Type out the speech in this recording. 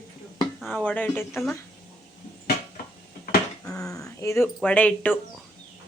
ಹಾಂ, ವಡೆ ಹಿಟ್ಟು ಎತ್ತಮ್ಮ. ಹಾಂ, ಇದು ವಡೆ ಹಿಟ್ಟು.